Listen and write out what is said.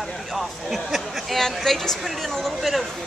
Be awful. And they just put it in a little bit of